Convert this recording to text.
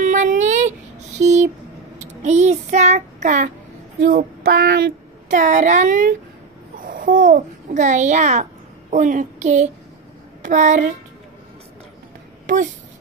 सामने ही ईसा का रूपांतरण हो गया। उनके पर।